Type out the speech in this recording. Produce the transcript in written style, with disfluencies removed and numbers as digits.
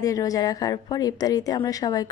রোজা রাখার পর ইফতারিতে আমরা সবাই।